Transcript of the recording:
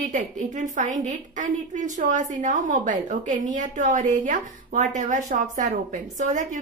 Detect, it will find it and it will show us in our mobile. Okay, near to our area whatever shops are open, so that you